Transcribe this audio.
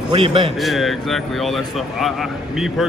What do you bench? Yeah, exactly. All that stuff. Me personally.